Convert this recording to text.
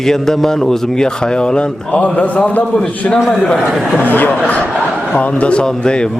Deganda man o'zimga xayolan Onda sonda buni tushunaman deb aytgan. Yo'q, onda sonda.